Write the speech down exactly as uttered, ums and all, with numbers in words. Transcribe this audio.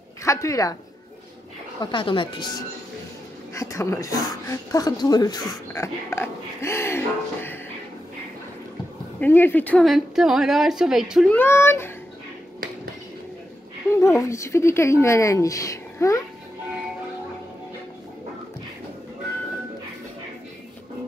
Crapule là. Oh, pardon, ma puce. Attends, ma loup. Pardon, le loup. Nani, elle fait tout en même temps. Alors, elle surveille tout le monde. Bon, oui, tu fais des câlins à Nani. Hein?